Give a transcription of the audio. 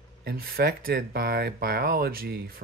Infected by biology.